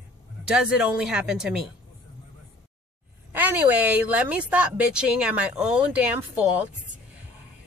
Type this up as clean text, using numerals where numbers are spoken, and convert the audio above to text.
Does it only happen to me? Anyway, let me stop bitching at my own damn faults.